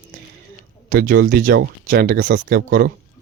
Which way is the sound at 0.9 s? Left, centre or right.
Right.